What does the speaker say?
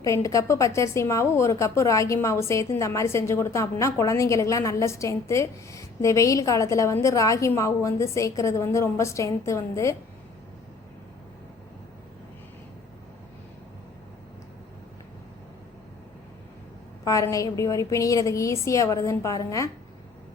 2 cup பச்சரிசி மாவு, 1 cup ragi மாவு சேர்த்து இந்த மாதிரி செஞ்சு கொடுத்தோம் அப்படின்னா குழந்தைங்களுக்குலாம் நல்ல ஸ்ட்ரென்த்து. இந்த வெயில் காலத்தில் வந்து ராகி மாவு வந்து சேர்க்குறது வந்து ரொம்ப ஸ்ட்ரென்த்து வந்து. பாருங்கள் எப்படி ஒரு பிணிக்கிறதுக்கு ஈஸியாக வருதுன்னு பாருங்கள்.